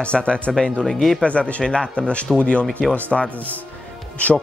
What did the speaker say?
Persze, hát egyszer beindul egy gépezet, és hogy láttam, ez a stúdió, ami kihozta, hát ez sok.